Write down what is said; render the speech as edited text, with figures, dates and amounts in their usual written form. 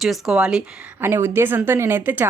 చేసుకోవాలి అనే ఉద్దేశంతో నేనైతే.